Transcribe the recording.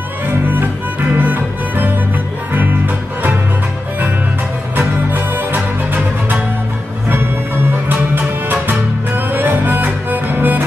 (no speech)